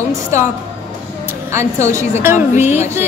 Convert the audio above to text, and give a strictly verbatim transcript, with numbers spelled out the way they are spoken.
Don't stop until she's accomplished what she